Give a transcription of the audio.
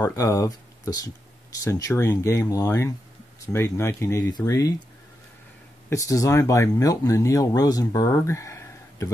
Part of the Centurion game line. It's made in 1983. It's designed by Milton and Neil Rosenberg.